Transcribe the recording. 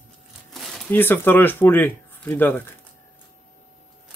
И со второй шпулей в придаток.